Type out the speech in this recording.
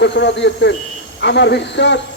ঘোষণা দিয়েছেন। আমার বিশ্বাস।